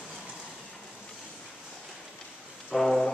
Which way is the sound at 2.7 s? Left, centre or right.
Centre.